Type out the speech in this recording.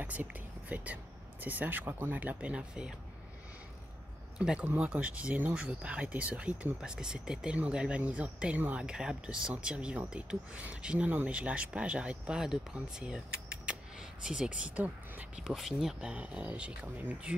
Accepter, en fait. C'est ça, je crois qu'on a de la peine à faire. Ben, comme moi, quand je disais non, je veux pas arrêter ce rythme parce que c'était tellement galvanisant, tellement agréable de se sentir vivante et tout. J'ai dit non, non, mais je lâche pas, j'arrête pas de prendre ces excitants. Puis pour finir, ben, j'ai quand même dû.